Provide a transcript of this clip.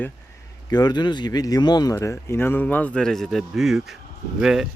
Gördüğünüz gibi limonları inanılmaz derecede büyük ve